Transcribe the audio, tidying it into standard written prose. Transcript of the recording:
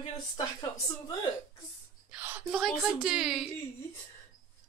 We're gonna stack up some books. Like I do. DVDs.